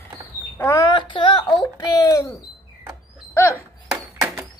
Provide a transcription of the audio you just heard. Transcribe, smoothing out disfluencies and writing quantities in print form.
Oh, it cannot open. Ugh.